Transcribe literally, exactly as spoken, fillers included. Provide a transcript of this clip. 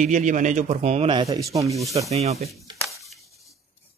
ये मैंने जो परफॉर्मा बनाया था इसको हम यूज़ करते हैं यहाँ पे।